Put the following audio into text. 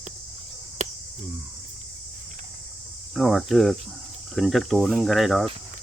ก็ซื้อขึ้นจักตัวหนึงก็ได้ดอก